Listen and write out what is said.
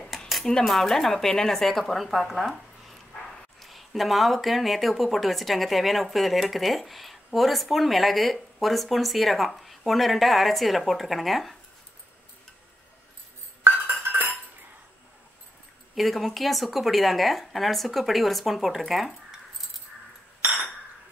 இந்த மாவில் நம்ம இப்போ என்னென்ன சேர்க்க போகிறோன்னு பார்க்கலாம். இந்த மாவுக்கு நேற்றே உப்பு போட்டு வச்சுட்டேங்க. தேவையான உப்பு இதில் இருக்குது. ஒரு ஸ்பூன் மிளகு, ஒரு ஸ்பூன் சீரகம், 1 2 அரைச்சி இதில் போட்டிருக்கணுங்க. இதுக்கு முக்கியம் சுக்கு பொடி தாங்க. அதனால் சுக்கு பொடி ஒரு ஸ்பூன் போட்டிருக்கேன்.